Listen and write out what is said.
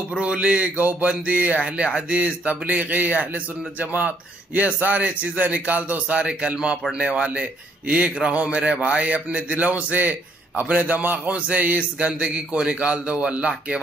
बरोली, गौबंदी, अहले हदीस, तबलीगी, अहले सुन्नत जमात, ये सारे चीज़ें निकाल दो। सारे कलमा पढ़ने वाले एक रहो मेरे भाई, अपने दिलों से, अपने दिमागों से इस गंदगी को निकाल दो अल्लाह के।